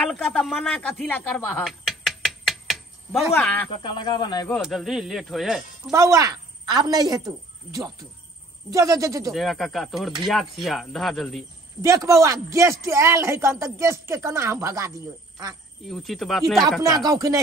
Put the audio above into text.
हल्का त मना कथी ला करबहक बौआ? काका लगाबा ना एगो, जल्दी लेट होय है। बौआ आब नहीं है, तू जो, तू जो जो जो जो, जो। देखा काका, तोहर दियाद छिया, दहा जल्दी। देख बौआ, गेस्ट आयल है कन त गेस्ट के केना हम भगा दियो? ई उचित बात नहीं है। ई त अपना काका। गांव के नहीं।